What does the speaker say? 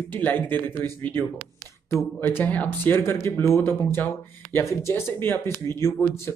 50 like they देते हो इस वीडियो को, तो चाहे आप शेयर करके लोगों तक पहुंचाओ या फिर जैसे भी आप इस वीडियो को।